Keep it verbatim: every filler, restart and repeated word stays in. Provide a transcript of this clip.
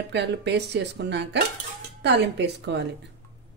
మిరపకాయలు పేస్ట్ చేసుకున్నాక తాలింపు వేసుకోవాలి.